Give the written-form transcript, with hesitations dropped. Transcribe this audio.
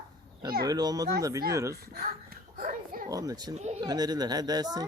Yani böyle olmadığını da biliyoruz. Onun için öneriler. Ha dersin.